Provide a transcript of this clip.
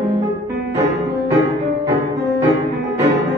(no speech)